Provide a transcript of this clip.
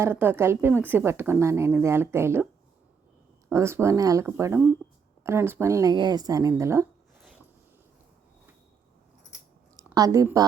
కలిపి మిక్సీ పట్టుకున్నాను నేను. ఇది యాలక్కాయలు ఒక స్పూన్ యాలక పొడి, 2 స్పూన్లు నెయ్యి వేసాను ఇందులో. అది.